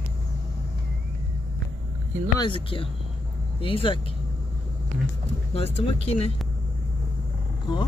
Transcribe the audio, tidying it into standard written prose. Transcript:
E nós aqui, ó. Hein, Isaac? Nós estamos aqui, né? Ó.